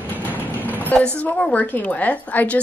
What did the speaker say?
So this is what we're working with.